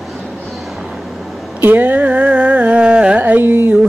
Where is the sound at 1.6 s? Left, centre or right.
Right.